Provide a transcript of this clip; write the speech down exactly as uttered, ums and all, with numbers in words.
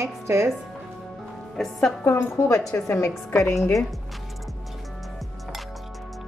Next is इस सबको हम खूब अच्छे से मिक्स करेंगे।